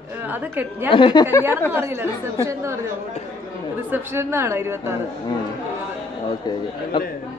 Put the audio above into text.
അത് ഞാൻ കല്യാണം എന്ന് പറഞ്ഞില്ല, റിസപ്ഷൻ എന്ന് പറഞ്ഞു. റിസപ്ഷൻ എന്നാണ് 26. ഓക്കെ.